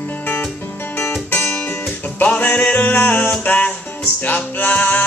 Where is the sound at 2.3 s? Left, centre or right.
Left.